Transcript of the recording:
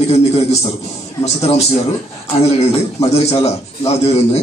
నీకు ఇస్తారు. మా సీతారాం గారు ఆయన అండి, మా ఇద్దరికి చాలా లావాదేవీలు ఉన్నాయి.